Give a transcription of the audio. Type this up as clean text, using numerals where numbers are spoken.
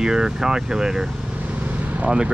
Your calculator on the